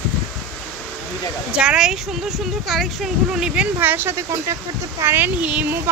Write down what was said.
যারা এই সুন্দর সুন্দর কালেকশনগুলো নেবেন, ভাইয়ের সাথে কন্ট্যাক্ট করতে পারেন। হিমো।